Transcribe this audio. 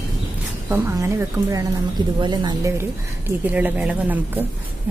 അപ്പം അങ്ങനെ വെക്കുമ്പോഴാണ് നമുക്കിതുപോലെ നല്ലൊരു രീതിയിലുള്ള വിളവ് നമുക്ക്.